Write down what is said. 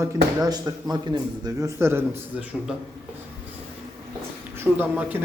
Makineyi açtık. Makinemizi de gösterelim size şuradan. Şuradan makine.